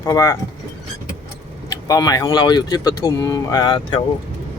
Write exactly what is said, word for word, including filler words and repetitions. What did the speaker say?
เพราะว่า เป้าหมายของเราอยู่ที่ปทุมอ่าแถว